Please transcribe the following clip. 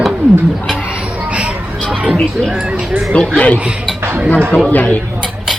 โต๊ะใหญ่ นั่งโต๊ะใหญ่